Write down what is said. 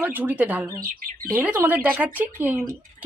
ঝুড়িতে ঢালবো, ঢেলে তোমাদের দেখাচ্ছি কি।